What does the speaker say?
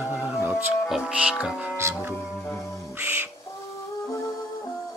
Noc oczka zmruż.